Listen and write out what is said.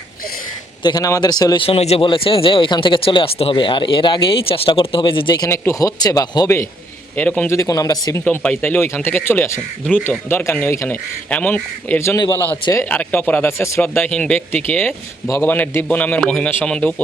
তো এখানে আমাদের সলিউশন ওই যে বলেছে যে ওইখান থেকে চলে আসতে হবে, আর এর আগেই চেষ্টা করতে হবে যে যেখানে একটু হচ্ছে বা হবে এরকম যদি কোনো আমরা সিমটম পাই তাহলে ওইখান থেকে চলে আসুন দ্রুত, দরকার নেই ওইখানে। এমন এর জন্যই বলা হচ্ছে আরেকটা অপরাধ আছে, শ্রদ্ধাহীন ব্যক্তিকে ভগবানের দিব্য নামের মহিমা সম্বন্ধে।